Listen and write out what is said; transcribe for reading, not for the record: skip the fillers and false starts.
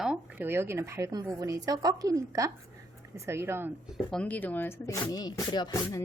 그리고 여기는 밝은 부분이죠. 꺾이니까. 그래서 이런 원기둥을 선생님이 그려봤는데.